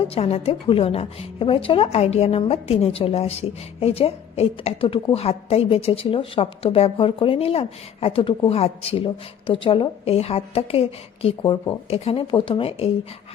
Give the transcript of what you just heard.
জানাতে ভুলো না। এবার চলো আইডিয়া নাম্বার 3-এ চলে আসি। এই যে এই এতটুকু হাতটাই বেঁচেছিল, সব তো ব্যবহার করে নিলাম, এতটুকু হাত ছিল। তো চলো এই হাতটাকে কি করব। এখানে প্রথমে এই